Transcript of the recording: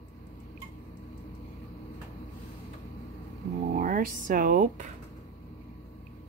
More soap.